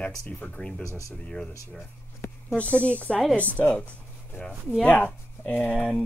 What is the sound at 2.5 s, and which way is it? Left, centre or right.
Speech, left.